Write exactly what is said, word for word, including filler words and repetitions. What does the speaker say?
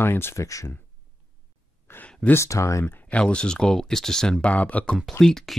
Science fiction. This time, Alice's goal is to send Bob a complete